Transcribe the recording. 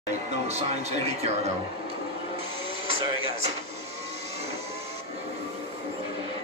Dan Sainz en Ricciardo. Sorry guys.